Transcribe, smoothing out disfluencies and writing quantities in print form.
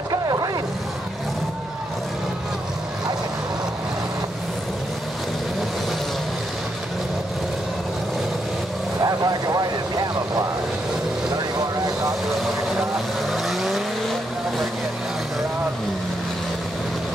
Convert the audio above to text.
Go, green! That black and white is camouflage. 34X off to a quick stop. Watch out for getting knocked around.